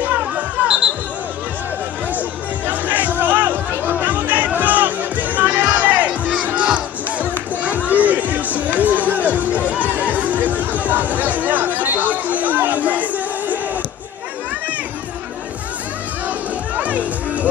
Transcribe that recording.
Andiamo dentro, oh! Andiamo dentro! Ale, Ale!